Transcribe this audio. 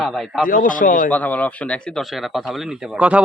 ভাই, জি, অবশ্যই। কথা বলার অপশন রাখছি, দর্শকেরা কথা বলে নিতে পারবে। কথা।